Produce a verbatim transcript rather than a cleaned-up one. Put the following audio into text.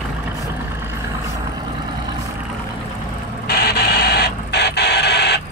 (no speech)